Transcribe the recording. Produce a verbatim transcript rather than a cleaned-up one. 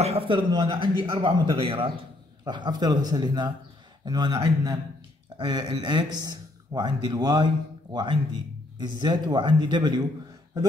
راح افترض انه أنا عندي أربع متغيرات. راح افترض هسه اللي هنا انه أنا عندنا ال X وعندي ال Y وعندي ال Z وعندي W.